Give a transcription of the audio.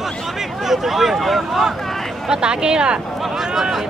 我打機啦。